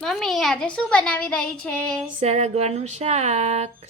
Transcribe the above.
Mummy, આજે શું બનાવી રહી છે? સરગવાનું શાક.